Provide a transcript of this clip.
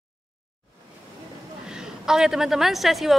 Oke teman-teman, sesi